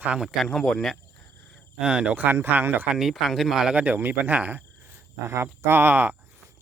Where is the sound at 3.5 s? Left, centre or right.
Centre.